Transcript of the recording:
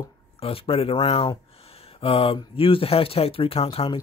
Spread it around. Use the hashtag 3 Count Commentary.